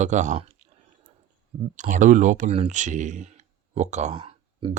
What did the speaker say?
అడవి లోపల నుంచి ఒక.